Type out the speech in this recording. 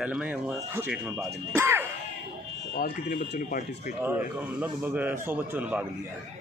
में वहाँ स्टेट में भाग लिया। तो आज कितने बच्चों ने पार्टिसिपेट किया है? लगभग 100 बच्चों ने भाग लिया है।